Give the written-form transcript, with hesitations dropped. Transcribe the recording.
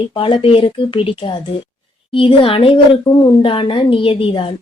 பல பேருக்கு பிடிக்காது. இது அனைவருக்கும் உண்டான நியதிதான்.